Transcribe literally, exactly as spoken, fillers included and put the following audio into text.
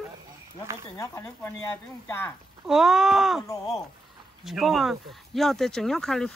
Nó cái chuyện nhóc California chứ không cha. Ô, có giờ thì chẳng nhóc California.